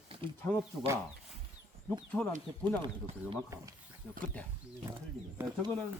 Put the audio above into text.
이 창업주가 육촌한테 분양을 해줬어요. 요만큼. 요 끝에. 예, 저거는.